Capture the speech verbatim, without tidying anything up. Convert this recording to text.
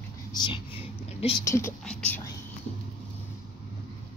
So, now let's take an X-ray.